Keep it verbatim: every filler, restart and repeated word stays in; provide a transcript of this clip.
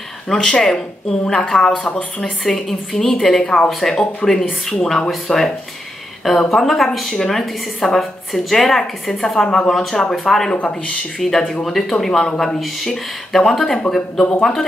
Non c'è una causa, possono essere infinite le cause oppure nessuna, questo è. Uh, quando capisci che non è tristezza passeggera e che senza farmaco non ce la puoi fare, lo capisci, fidati, come ho detto prima, lo capisci. Da quanto tempo che, dopo quanto tempo